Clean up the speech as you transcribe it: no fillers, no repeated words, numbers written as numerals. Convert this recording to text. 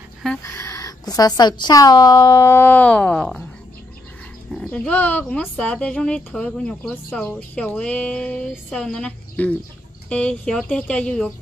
Cũng sao sao chao. Rồi cũng mất sợ thì trong đây thôi cũng nhiều có sầu hiểu ấy sầu nữa nè. Ừ. Ê hiểu thế cho yêu.